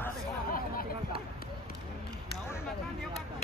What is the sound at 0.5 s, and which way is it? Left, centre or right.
Hubbub, left.